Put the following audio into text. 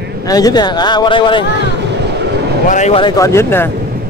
Ai dính nè, à, qua đây, qua đây. Qua đây, qua đây coi anh dính nè.